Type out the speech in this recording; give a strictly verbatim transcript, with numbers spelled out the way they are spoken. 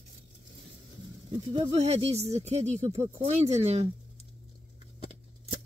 If you've ever had these as a kid, you could put coins in there.